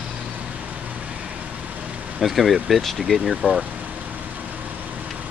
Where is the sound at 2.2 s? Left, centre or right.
Centre.